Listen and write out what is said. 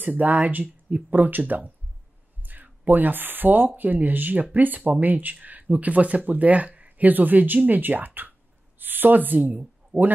Velocidade e prontidão. Ponha foco e energia principalmente no que você puder resolver de imediato, sozinho ou